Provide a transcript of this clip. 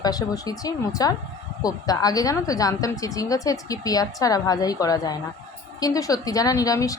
পাশে বসিয়েছি মোচার কোপ্তা। আগে জানো তো জানতাম চিচিঙ্গা ছেঁচকি পেঁয়াজ ছাড়া ভাজাই করা যায় না, কিন্তু সত্যি যারা নিরামিষ।